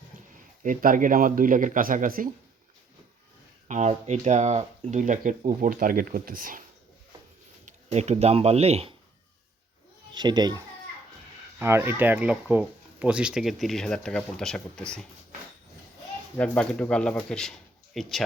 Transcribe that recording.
এই টার্গেট আমার 2 লাখের কাছাকাছি, আর এটা 2 লাখের উপর টার্গেট করতেছি। একটু দাম বাড়লে সেটাই। আর এটা 1,25,000 থেকে 30,000 টাকা প্রত্যাশা করতেছি। যাক, বাকিটুকু আল্লাহ পাকের ইচ্ছা।